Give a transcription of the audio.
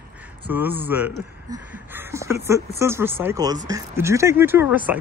So this is it. But it says recycle. Did you take me to a recycle?